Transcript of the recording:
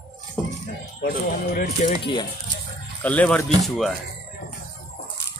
परसों हम लोग रेड किए किया, कल भर बीच हुआ है।